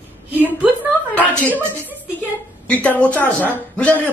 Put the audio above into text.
Iny potsina fa io dia tsisy dikany. Hitanao tsara zany. Noho izany.